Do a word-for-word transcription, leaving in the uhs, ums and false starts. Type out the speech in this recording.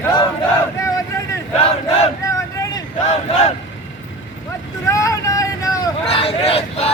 Revanth Reddy, Revanth Reddy, వద్దురా నాయనా.